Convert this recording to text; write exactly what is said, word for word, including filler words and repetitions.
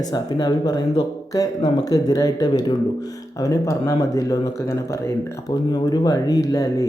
പിന്നെ അവർ പറയുന്നതൊക്കെ നമുക്കെതിരായിട്ടേ വരുള്ളൂ, അവനെ പറഞ്ഞാൽ മതിയല്ലോ എന്നൊക്കെ ഇങ്ങനെ പറയുന്നുണ്ട്. അപ്പോൾ ഇനി ഒരു വഴിയില്ല അല്ലേ.